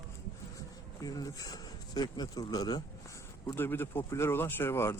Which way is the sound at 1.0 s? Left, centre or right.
Centre.